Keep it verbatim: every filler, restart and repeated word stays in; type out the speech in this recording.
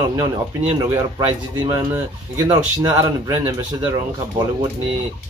Noni opinion rogoi aro prize di mano. Hingke norok sina aro ni brand ambassador wngkha Bollywood ni.